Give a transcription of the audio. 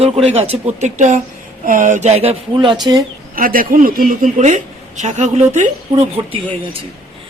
করে গাছে প্রত্যেকটা জায়গায় ফুল আছে। আর দেখো নতুন নতুন করে শাখাগুলোতে পুরো ভর্তি হয়ে গেছে।